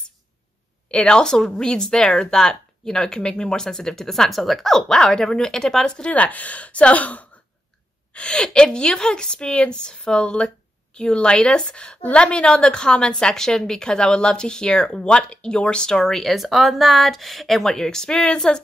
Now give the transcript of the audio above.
It also reads there that, you know, it can make me more sensitive to the sun. So I was like, oh, wow, I never knew antibiotics could do that. So if you've experienced folliculitis, let me know in the comment section, because I would love to hear what your story is on that and what your experience has